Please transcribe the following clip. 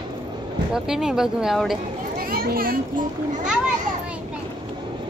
બાકી નહીં, બધું આવડે.